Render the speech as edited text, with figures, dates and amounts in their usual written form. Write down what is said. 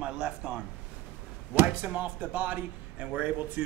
My left arm. Wipes him off the body, and we're able to.